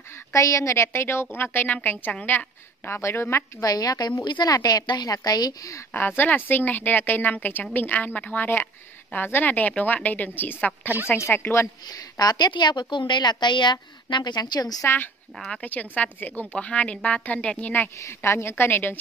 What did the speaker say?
Cây người đẹp Tây Đô cũng là cây năm cánh trắng đấy ạ. Đó, với đôi mắt với cái mũi rất là đẹp. Đây là cây rất là xinh này. Đây là cây năm cánh trắng bình an mặt hoa đây ạ. Đó, rất là đẹp đúng không ạ? Đây đường chỉ sọc thân xanh sạch luôn. Đó, tiếp theo cuối cùng đây là cây năm cánh trắng Trường Sa. Đó, cây Trường Sa thì sẽ gồm có 2 đến 3 thân đẹp như này. Đó, những cây này đường.